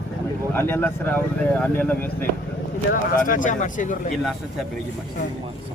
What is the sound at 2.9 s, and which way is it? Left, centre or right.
Speech, left.